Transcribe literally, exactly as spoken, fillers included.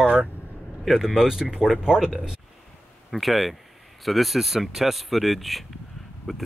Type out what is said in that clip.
Are, you know, the most important part of this. Okay, so this is some test footage with the